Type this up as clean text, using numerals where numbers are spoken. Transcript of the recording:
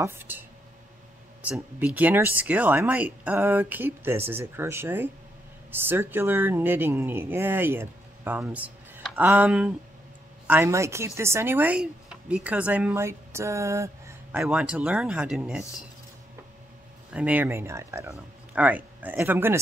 It's a beginner skill. I might keep this. Is it crochet? Circular knitting. Yeah, yeah, bums. I might keep this anyway because I might, I want to learn how to knit. I may or may not. I don't know. All right. If I'm going to